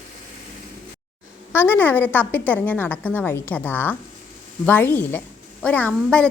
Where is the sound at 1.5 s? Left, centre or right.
Centre.